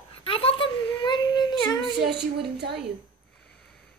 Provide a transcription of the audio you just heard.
I thought the 1 minute. She said she wouldn't tell you.